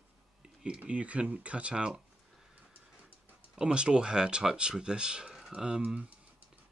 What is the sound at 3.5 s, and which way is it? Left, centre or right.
Speech, centre.